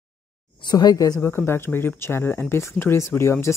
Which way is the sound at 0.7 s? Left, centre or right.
Left.